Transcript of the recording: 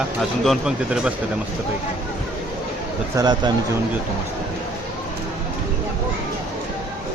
अजून दोन पंक्ती तरी बसतात मस्तपैकी. तर चला, आता आम्ही जेवण घेतो मस्तपैकी.